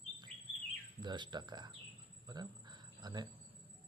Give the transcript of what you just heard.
10%, બરાબર? અને